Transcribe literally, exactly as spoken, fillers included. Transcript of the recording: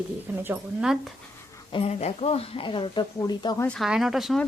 এখানে জগন্নাথ, এখানে দেখো এগারোটা কুড়ি, তখন সাড়ে নটার সময়।